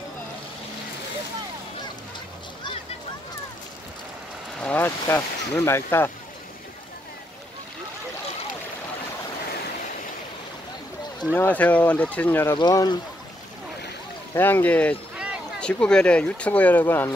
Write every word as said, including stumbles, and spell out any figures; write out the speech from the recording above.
아따, 물 맑다. 안녕하세요, 네티즌 여러분. 해양계 지구별의 유튜버 여러분.